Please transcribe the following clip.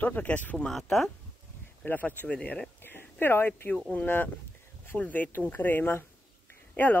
Perché è sfumata, ve la faccio vedere, però è più un fulvetto, un crema. E allora.